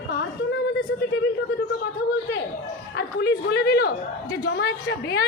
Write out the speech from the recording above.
পারতো না আমাদের সাথে টেবিল টকে দুটো কথা বলতে? আর পুলিশ বলে দিল যে জমায়েতটা বেআইনি।